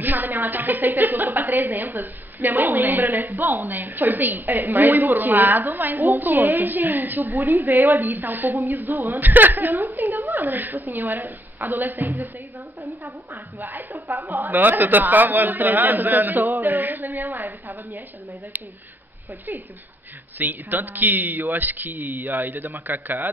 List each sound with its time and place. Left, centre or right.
0.0 s a woman's voice: right
13.3 s a woman's voice: right
13.9 s a woman's voice: right
14.3 s a woman's voice: right
20.3 s a woman's voice: right